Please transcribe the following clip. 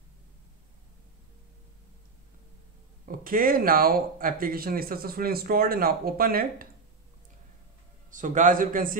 Okay, now application is successfully installed. Now open it. So guys, you can see